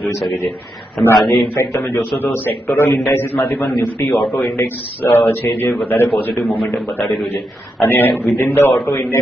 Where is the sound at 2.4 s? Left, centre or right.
Left.